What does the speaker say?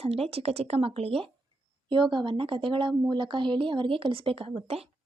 ಅಂದರೆ ಚಿಕ್ಕ ಚಿಕ್ಕ ಮಕ್ಕಳಿಗೆ ಯೋಗವನ್ನು ಕಥೆಗಳ ಮೂಲಕ ಹೇಳಿ ಅವರಿಗೆ ಕಲಿಸಬೇಕಾಗುತ್ತೆ.